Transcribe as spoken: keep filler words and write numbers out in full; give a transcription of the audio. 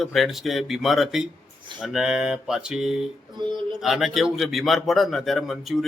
Friends કે બીમાર હતી અને પાછી આને કેવું છે, બીમાર પડે ને ત્યારે મંચુરિયન.